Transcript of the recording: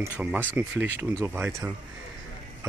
Zur Maskenpflicht und so weiter.